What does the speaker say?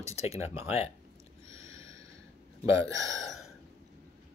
Taking off my hat. But.